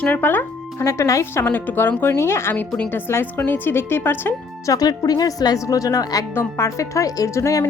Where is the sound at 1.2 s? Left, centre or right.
Left.